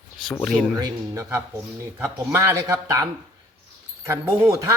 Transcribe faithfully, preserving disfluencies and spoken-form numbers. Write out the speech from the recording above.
สุรินทร์ สุรินทร์นะครับ ผมนี่ครับ ผมมาเลยครับ ตาม ขันบูฮูทาง